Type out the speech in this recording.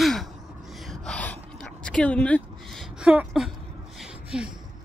That's killing me.